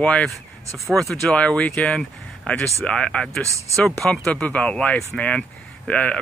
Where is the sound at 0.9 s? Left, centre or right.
Centre.